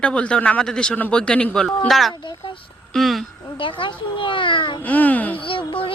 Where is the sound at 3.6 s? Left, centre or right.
Left.